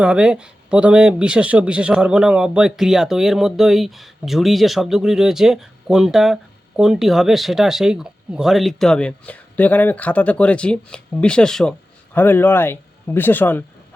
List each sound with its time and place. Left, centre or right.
0.0 s speech: centre